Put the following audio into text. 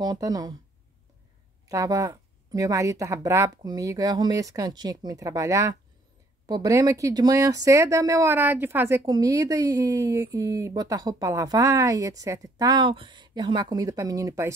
Conta não. Meu marido tava brabo comigo, eu arrumei esse cantinho aqui pra me trabalhar. O problema é que de manhã cedo é meu horário de fazer comida e botar roupa pra lavar e etc e tal. E arrumar comida pra menino ir pra